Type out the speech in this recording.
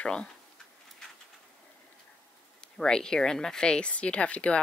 Right here in my face. You'd have to go out.